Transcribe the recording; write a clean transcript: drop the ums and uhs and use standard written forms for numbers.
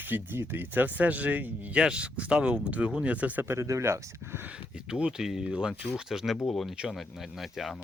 Діти. І це все ж, я ж ставив двигун, я це все передивлявся. І тут, і ланцюг, це ж не було нічого натягнуто.